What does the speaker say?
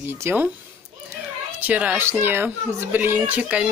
Видео вчерашнее с блинчиками.